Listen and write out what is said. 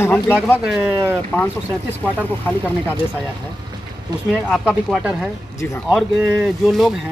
हम लगभग 537 क्वार्टर को खाली करने का आदेश आया है, तो उसमें आपका भी क्वार्टर है। जी हाँ। और जो लोग हैं।